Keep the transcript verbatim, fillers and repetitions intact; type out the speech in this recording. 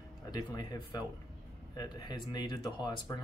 I definitely have felt it has needed the higher spring.